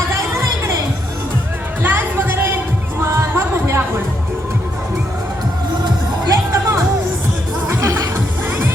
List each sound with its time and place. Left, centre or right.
1.8 s chatter: right
3.0 s music: right
5.8 s music: right